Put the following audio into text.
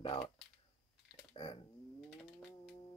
Out. And.